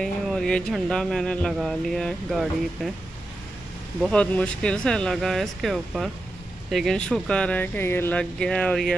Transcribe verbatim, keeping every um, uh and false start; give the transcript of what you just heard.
और ये झंडा मैंने लगा लिया है गाड़ी पे, बहुत मुश्किल से लगा है इसके ऊपर, लेकिन शुक्र है कि ये लग गया है। और ये।